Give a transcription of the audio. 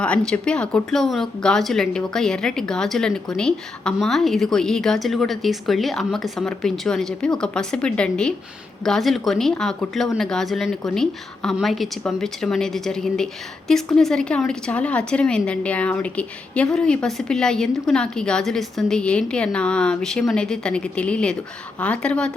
అని చెప్పి ఆ కొట్లో గాజులండి, ఒక ఎర్రటి గాజులను కొని, అమ్మ ఇదిగో ఈ గాజులు కూడా తీసుకెళ్ళి అమ్మకి సమర్పించు అని చెప్పి ఒక పసిబిడ్డండి గాజులు కొని ఆ కొట్లో ఉన్న గాజులను కొని ఆ అమ్మాయికి ఇచ్చి పంపించడం అనేది జరిగింది. తీసుకునేసరికి ఆవిడకి చాలా ఆశ్చర్యమైందండి. ఆవిడకి ఎవరు ఈ పసిపిల్ల, ఎందుకు నాకు ఈ గాజులు ఇస్తుంది ఏంటి అన్న విషయం అనేది తనకి తెలియలేదు. ఆ తర్వాత.